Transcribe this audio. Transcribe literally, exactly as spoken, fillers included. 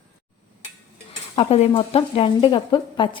അപ്പോൾ അതേ മൊത്തം രണ്ട് കപ്പ് പച്ച.